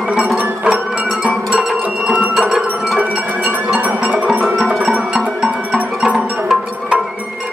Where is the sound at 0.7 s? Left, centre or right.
Centre.